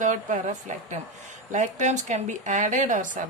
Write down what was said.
Third pair of like term. Like terms can be added or